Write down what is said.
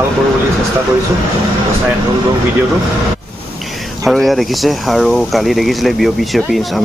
কৰোঁ বুলি চেষ্টা কৰিছোঁ। চাই থাকক ভিডিঅ'টো। আৰু এয়া দেখিছে, আৰু কালি দেখিছিলে BOP COP।